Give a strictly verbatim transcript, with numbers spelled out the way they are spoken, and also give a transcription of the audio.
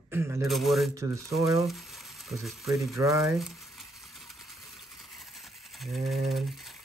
A little water into the soil because it's pretty dry. And